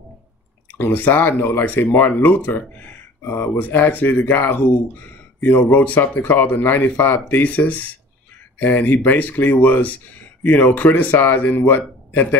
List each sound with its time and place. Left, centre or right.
0.7 s speech: left